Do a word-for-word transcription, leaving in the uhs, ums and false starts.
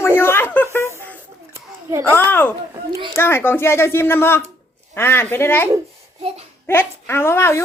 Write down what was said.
ไม่ยอม โอ้ เจ้าให้กองเชียร์เจ้าชิมน้ำบ่ อ่านเป็นได้ได เพชร เพชรเอามาเว้าอยู่.